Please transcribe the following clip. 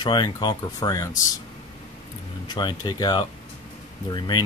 Try and conquer France and try and take out the remaining.